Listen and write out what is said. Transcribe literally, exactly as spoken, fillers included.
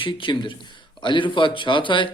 Kimdir? Ali Rıfat Çağatay.